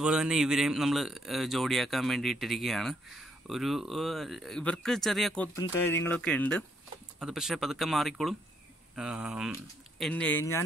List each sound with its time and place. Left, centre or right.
0.0 s speech: centre